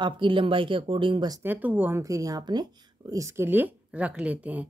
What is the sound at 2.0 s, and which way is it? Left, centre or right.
Speech, right.